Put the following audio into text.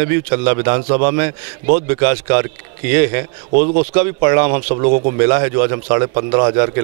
भी चंदला विधानसभा में बहुत विकास कार्य किए हैं और उसका भी परिणाम हम सब लोगों को मिला है, जो आज हम 15,500 के।